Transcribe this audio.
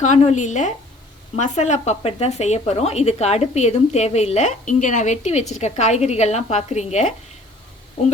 காணொலியில் மசாலா பப்பட் தான் செய்ய போகிறோம். இதுக்கு அடுப்பு எதுவும் தேவையில்லை. இங்கே நான் வெட்டி வச்சுருக்க காய்கறிகள்லாம் பார்க்குறீங்க.